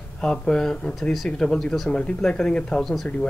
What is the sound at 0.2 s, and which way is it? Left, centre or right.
Speech, centre.